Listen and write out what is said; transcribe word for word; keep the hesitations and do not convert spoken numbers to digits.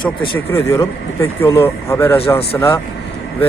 Çok teşekkür ediyorum. İpek Yolu Haber Ajansı'na ve